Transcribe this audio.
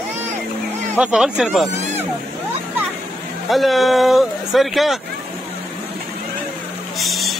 Bak bakalım seni bak. Hello, Sarika.